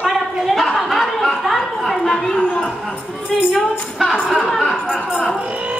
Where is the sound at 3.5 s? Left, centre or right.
Centre.